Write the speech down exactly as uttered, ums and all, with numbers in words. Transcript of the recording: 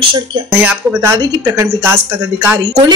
किया। वहीं आपको बता दें कि प्रखंड विकास पदाधिकारी कोले।